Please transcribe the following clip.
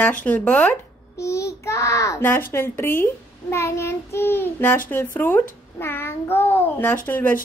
National bird? Peacock. National tree? Banyan tree. National fruit? Mango. National vegetable?